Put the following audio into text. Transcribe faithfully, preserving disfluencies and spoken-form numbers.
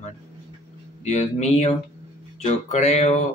Dios mío, yo creo.